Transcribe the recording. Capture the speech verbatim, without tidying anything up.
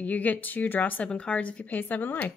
You get to draw seven cards if you pay seven life.